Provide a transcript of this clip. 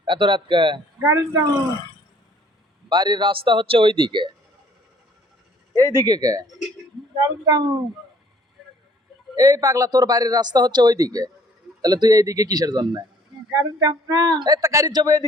এত রাত কে? গাড়ির দাম। বাড়ির রাস্তা হচ্ছে ওইদিকে, এইদিকে কে? গাড়ির দাম। এই পাগলা, তোর বাড়ির রাস্তা হচ্ছে ওইদিকে, তাহলে তুই এইদিকে কিসের জন্য? গাড়ির দাম না। এই তা গাড়ির যাবো।